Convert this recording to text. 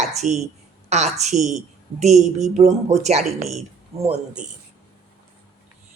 কাছে আছে দেবী ব্রহ্মচারিণীর মন্দির।